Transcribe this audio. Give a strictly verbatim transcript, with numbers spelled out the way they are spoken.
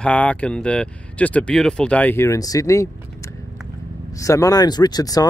Park, and uh, just a beautiful day here in Sydney. So my name's Richard Simon.